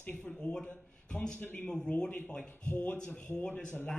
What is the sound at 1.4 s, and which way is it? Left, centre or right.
Speech, left.